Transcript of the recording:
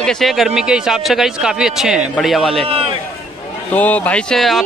कैसे गर्मी के हिसाब से गाइस काफ़ी अच्छे हैं, बढ़िया वाले। तो भाई से आप।